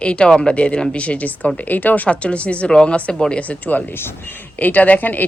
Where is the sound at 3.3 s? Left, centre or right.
Left.